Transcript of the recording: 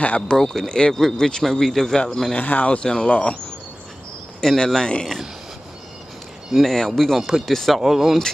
Have broken every Richmond redevelopment and housing law in the land. Now, we're going to put this all on.